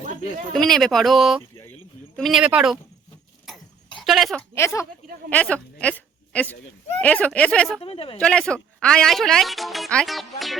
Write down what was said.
তুমি নেবে পড়ো, তুমি নেবে পড়ো। চলে এসো, এসো এসো এসো এসো এসো এসো এসো, চলে এসো, আয় আয়, চলে আয় আয়।